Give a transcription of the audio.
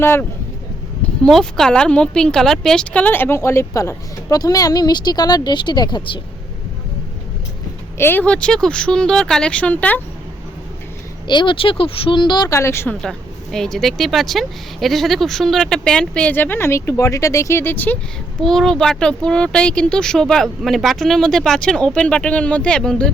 আপনার mauve colour, mauve pink colour, paste colour এবং olive colour. প্রথমে আমি মিষ্টি কালার ড্রেসটি দেখাচ্ছি। এই হচ্ছে খুব সুন্দর কালেকশনটা, এই হচ্ছে খুব সুন্দর কালেকশনটা। এই যে দেখতেই পাচ্ছেন, এটার সাথে খুব সুন্দর একটা প্যান্ট পেয়ে যাবেন। আমি একটু বডিটা দেখিয়ে দিচ্ছি। পুরোটাই কিন্তু শোভা মানে বাটনের মধ্যে পাচ্ছেন, ওপেন বাটনের মধ্যে, এবং দুই